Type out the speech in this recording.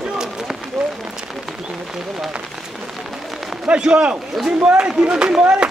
Vai, João! Vamos embora aqui, vamos embora!